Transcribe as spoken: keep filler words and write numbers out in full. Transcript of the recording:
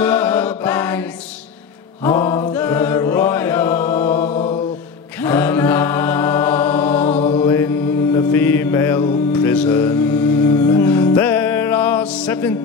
The banks of the Royal Canal. In the female prison, there are seventy.